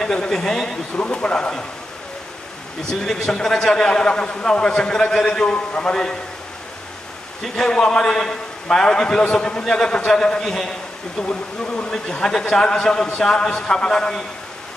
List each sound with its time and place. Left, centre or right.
0.0 s a man's voice: centre
2.9 s a man's voice: centre
7.4 s a man's voice: centre
11.2 s a man's voice: left